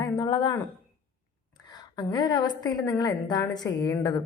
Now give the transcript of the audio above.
എന്നുള്ളതാണ്. അങ്ങനെ ഒരവസ്ഥയിൽ നിങ്ങൾ എന്താണ് ചെയ്യേണ്ടത്?